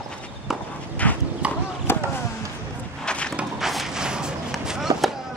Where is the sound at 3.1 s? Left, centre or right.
Centre.